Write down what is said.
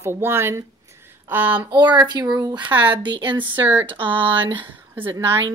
of 1. Or if you had the insert on, was it 9